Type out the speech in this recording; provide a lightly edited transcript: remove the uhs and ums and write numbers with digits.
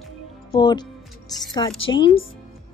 Por Scott James.